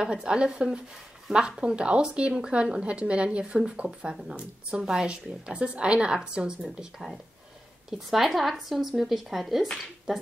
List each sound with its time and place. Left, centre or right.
0.0 s a woman's voice: centre